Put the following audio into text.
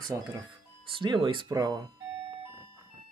Фиксаторов слева и справа.